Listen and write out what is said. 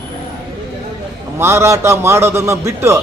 ಮಾರಾಟ ಮಾಡೋದನ್ನು ಬಿಟ್ಟು.